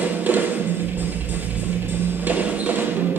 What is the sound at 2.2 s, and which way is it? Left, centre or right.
Music, right.